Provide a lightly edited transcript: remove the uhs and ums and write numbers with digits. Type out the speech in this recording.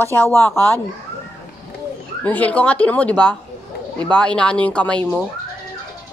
Kasi hawakan. Yung shell ko nga, tinan mo, di ba? Di ba, inaano yung kamay mo?